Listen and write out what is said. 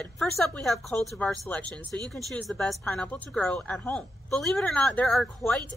First up, we have cultivar selection, so you can choose the best pineapple to grow at home. Believe it or not, there are quite